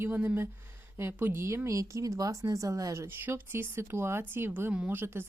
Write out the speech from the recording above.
Подіями, які від вас не залежать. Що в цій ситуації ви можете